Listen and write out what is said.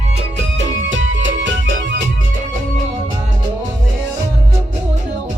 લાગ્યો છે રસ.